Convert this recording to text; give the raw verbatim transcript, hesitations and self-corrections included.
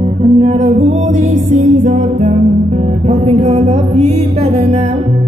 And out of all these things I've done, I think I love you better now.